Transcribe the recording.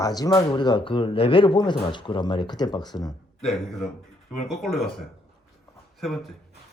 마지막에 우리가 그 레벨을 보면서 맞출 거란 말이야. 그때 박스는. 네, 그래서 이번엔 거꾸로 해봤어요. 세 번째.